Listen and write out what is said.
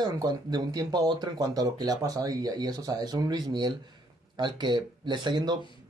De un tiempo a otro en cuanto a lo que le ha pasado y eso, o sea, es un Luis Miguel al que le está yendo.